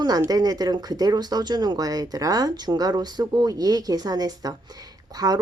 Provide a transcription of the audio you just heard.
안 된 애들은 그대로 써주는 거야, 얘들아. 중괄호 쓰고 얘 계산했어. 괄호.